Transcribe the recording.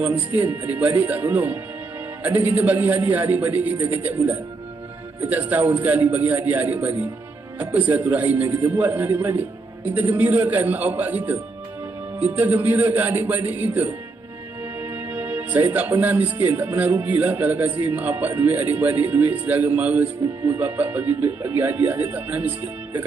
Orang miskin, adik-beradik tak tolong. Ada kita bagi hadiah adik-beradik kita tiap-tiap bulan. Tiap setahun sekali bagi hadiah adik-beradik. Apa silaturahim yang kita buat dengan adik-beradik? Kita gembirakan mak bapak kita. Kita gembirakan adik-beradik kita. Saya tak pernah miskin, tak pernah rugilah kalau kasih mak bapak duit, adik-beradik duit, saudara mara, sepupu, bapak bagi duit, bagi hadiah. Saya tak pernah miskin.